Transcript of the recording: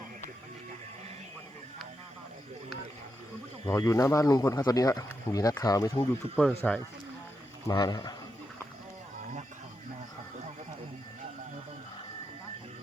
รออยู่หน้าบ้านลุงพลครับตอนนี้ฮะมีนักข่าวมีทั้งยูทูบเบอร์สาย มานะฮะ นักข่าวมาค่ะ